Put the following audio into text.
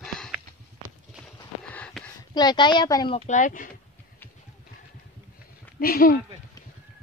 Clark, kaya pa nimo, Clark?